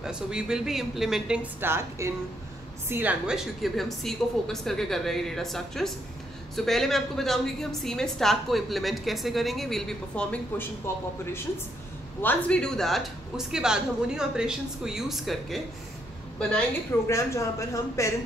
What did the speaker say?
So we will be implementing stack in C language, क्योंकि अभी हम C को फोकस करके कर रहे हैं डेटा स्ट्रक्चर्स। सो पहले मैं आपको बताऊंगी कि हम C में स्टैक को इम्प्लीमेंट कैसे करेंगे। We'll be performing push and pop operations. Once we do that, उसके बाद हम उन्हीं ऑपरेशंस को यूज़ करके बनाएंगे प्रोग्राम जहाँ पर हम पेरेंट।